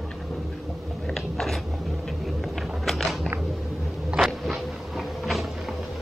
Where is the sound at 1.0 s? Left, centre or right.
Centre.